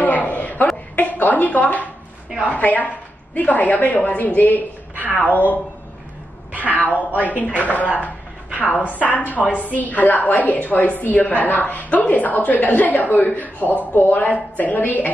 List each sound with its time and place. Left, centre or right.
0.0 s a sound: left
0.9 s a woman's voice: left
6.5 s speech: right
6.9 s a woman's voice: left